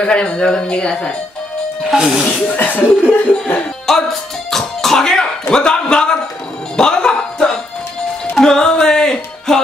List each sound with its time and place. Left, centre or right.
0.0 s speech: centre
1.9 s speech: centre
2.5 s music: left
3.9 s music: centre
5.5 s a man's voice: centre
6.8 s music: centre